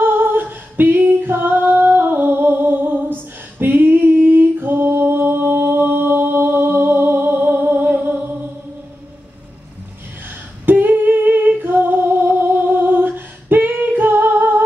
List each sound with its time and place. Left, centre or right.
0.0 s a capella: right
10.6 s female singing: right